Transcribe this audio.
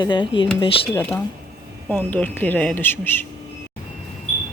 25 liradan 14 liraya düşmüş.